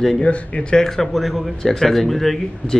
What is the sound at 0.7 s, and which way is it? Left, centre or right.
Speech, centre.